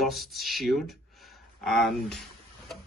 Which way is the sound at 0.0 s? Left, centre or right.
Centre.